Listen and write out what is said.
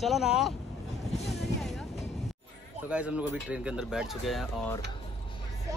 चलो ना। तो गाइस हम लोग अभी ट्रेन के अंदर बैठ चुके हैं और।